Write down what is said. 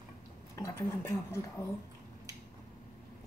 갑자기 좀 배가 부르다.